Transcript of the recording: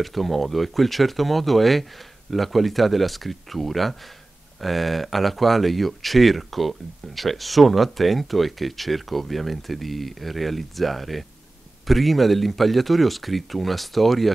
Certo modo, e quel certo modo è la qualità della scrittura, alla quale io cerco, cioè sono attento e che cerco ovviamente di realizzare. Prima dell'Impagliatore ho scritto una storia.